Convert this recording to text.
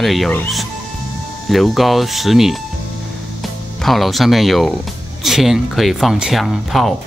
这里有楼高10米，炮楼上面有铅可以放枪炮。